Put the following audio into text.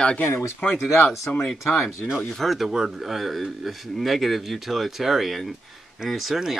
Again, it was pointed out so many times. You know, you've heard the word negative utilitarian, and you certainly.